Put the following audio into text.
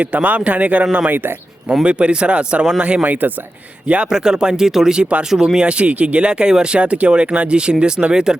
तमाम ठाणेकरांना माहीत आहे, मुंबई परिसरात सर्वांना हे माहीतच आहे. या प्रकल्पांची थोडीशी पार्श्वभूमी अशी की गेल्या काही वर्षात केवळ एकनाथजी शिंदेच नव्हे तर